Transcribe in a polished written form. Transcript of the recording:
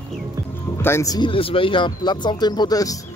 Dein Ziel ist welcher Platz auf dem Podest?